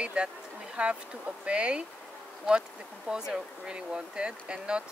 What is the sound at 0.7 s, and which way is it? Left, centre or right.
Speech, right.